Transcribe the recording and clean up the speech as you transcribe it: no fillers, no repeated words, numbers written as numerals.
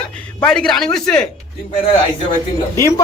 বাইরে কি রানিং হয়েছে? ডিম পেরে আইছে ভাই তিনটা। ডিম।